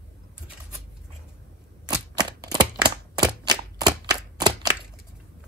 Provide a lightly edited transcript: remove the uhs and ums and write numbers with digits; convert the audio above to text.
(no speech)